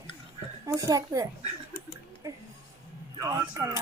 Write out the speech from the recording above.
Musi jakby.